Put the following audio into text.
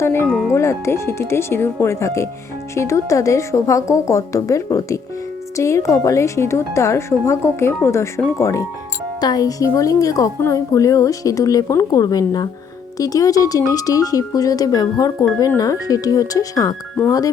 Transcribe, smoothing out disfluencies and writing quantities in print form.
স্থানের মঙ্গলার্থে সিঁথিতে সিঁদুর পরে থাকে। সিঁদুর তাদের সৌভাগ্য ও কর্তব্যের প্রতীক। স্ত্রীর কপালে সিঁদুর তার সৌভাগ্যকে প্রদর্শন করে। তাই শিবলিঙ্গে কখনোই ভুলেও সিঁদুর লেপন করবেন না। তৃতীয় যে জিনিসটি শিব পুজোতে ব্যবহার করবেন না সেটি হচ্ছে শাঁখ। মহাদেব।